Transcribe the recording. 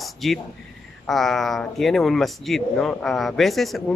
Masjid, tiene un masjid, no? A veces un